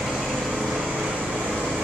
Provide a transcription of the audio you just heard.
(no speech)